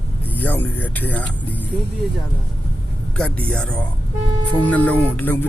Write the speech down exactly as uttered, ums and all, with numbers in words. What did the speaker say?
ဒီရောက်နေတဲ့ထဲကဒီ ရုပ်ပြကြတာ ကတ်တွေကတော့ဖုန်းနှစ်လုံးကိုတစ်လုံး။